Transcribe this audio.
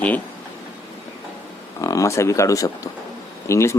हे मसावी काढू शकतो. इंग्लिश.